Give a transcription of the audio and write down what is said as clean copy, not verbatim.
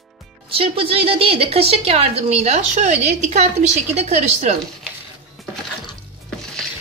Çırpıcıyla değil de kaşık yardımıyla şöyle dikkatli bir şekilde karıştıralım.